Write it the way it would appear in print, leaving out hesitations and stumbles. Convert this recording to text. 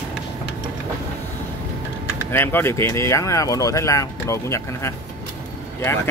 Anh em có điều kiện thì gắn bộ nồi Thái Lan, bộ nồi của Nhật ha. Giá.